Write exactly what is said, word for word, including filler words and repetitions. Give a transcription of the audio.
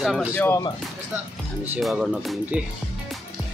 हामी सेवा गर्नको निम्ति।